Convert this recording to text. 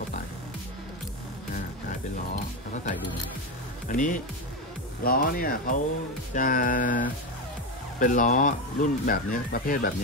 เข้าไป กลายเป็นล้อแล้วก็ใส่ดุม อันนี้ ล้อเนี่ยเขาจะ เป็นล้อรุ่นแบบนี้ประเภทแบบนี้